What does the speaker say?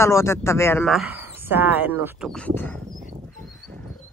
Luotettavia nämä sääennustukset.